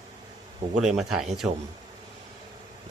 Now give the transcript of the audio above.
ผมก็เลยมาถ่ายให้ชม